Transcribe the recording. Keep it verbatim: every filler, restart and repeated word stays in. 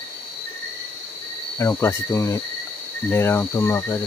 Anong klase itong nilalang ito mga ka-idol?